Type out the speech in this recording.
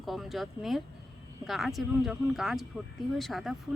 কম যত্নের গাছ, এবং যখন গাছ ভর্তি হয়ে সাদা ফুল।